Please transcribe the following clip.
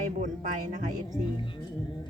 บ่นไปนะคะ FC.